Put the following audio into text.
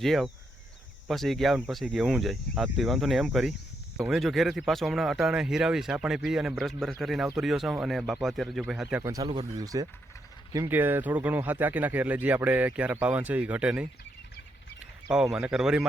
જે આવ પછી ગયા ને પછી ગયા હું જાય. આ તો વાંધો નહીં એમ કરી. તો હું જો ઘેરેથી પાછો હમણાં અટાણે હીરાવી ચા પાણી પી અને બ્રશ બ્રશ કરીને આવતો રહ્યો છું. અને બાપા અત્યારે જો ભાઈ હાથે હાંકવાનું ચાલુ કરી દીધું છે, કેમ કે થોડું ઘણું હાથે હાંકી નાખે એટલે જે આપણે ક્યારે પાવાનું છે એ ઘટે નહીં પાવામાં, નકર વરી.